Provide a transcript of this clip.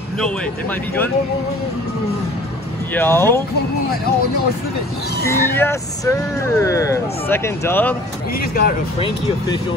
No way, it might be good. Yo. Come on, come on. Oh no, it's living. Yes, sir. Second dub. We just got a Frankie official.